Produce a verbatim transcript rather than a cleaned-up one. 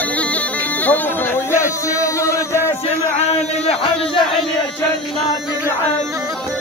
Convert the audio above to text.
ويا الشمر سمعان الحمزة عليك ما تزعل.